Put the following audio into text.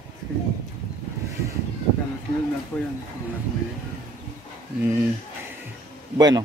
Sí. O sea, los señores me apoyan con la comida. Bueno.